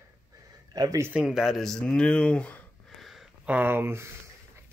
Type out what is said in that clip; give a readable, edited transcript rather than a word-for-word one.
Everything that is new.